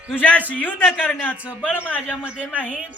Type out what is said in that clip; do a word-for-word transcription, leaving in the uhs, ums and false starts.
तुझ्याशी युद्ध करण्याचं बळ माझ्यामध्ये नाही.